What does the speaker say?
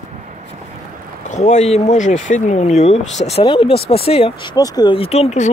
Croyez-moi, j'ai fait de mon mieux. Ça a l'air de bien se passer, hein. Je pense qu'il tourne toujours.